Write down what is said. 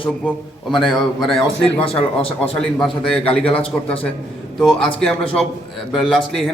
অসভ্য, মানে মানে অশ্লীল ভাষা, অশালীন ভাষাতে গালিগালাজ করতেছে। তো আজকে আমরা সব লাস্টলি।